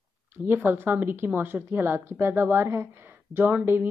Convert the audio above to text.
ये फ़लसफ़ा अमरीकी मुआशरती हालात की पैदावार है। John Dewey.